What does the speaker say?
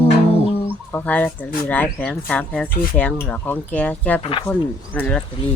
เขาขายลอตเตอรี่หลายแผงสามแผงสี่แผงเหรอของแกแกเป็นคนนั่นลอตเตอรี่